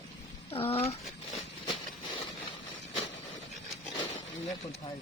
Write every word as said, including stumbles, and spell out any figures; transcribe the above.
อ๋อ นี่แหละคนไทย